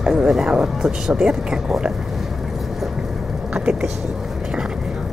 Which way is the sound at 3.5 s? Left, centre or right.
Centre.